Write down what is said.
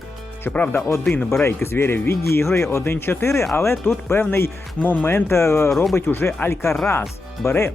Щоправда, один брейк Звєрєв відігрує 1-4, але тут певний момент робить уже Алькарас. Бере